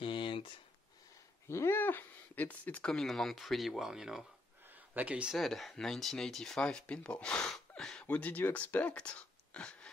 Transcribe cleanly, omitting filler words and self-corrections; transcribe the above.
And yeah, it's coming along pretty well, you know. Like I said, 1985 pinball. What did you expect?